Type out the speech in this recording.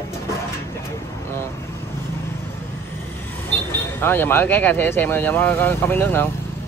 Ừ. Đó, giờ mở cái ra sẽ xem cho nó có miếng nước nào không.